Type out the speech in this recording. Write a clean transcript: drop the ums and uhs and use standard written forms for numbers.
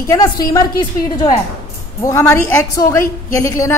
ठीक है ना। स्टीमर की स्पीड जो है वो हमारी x हो गई, ये लिख लेना।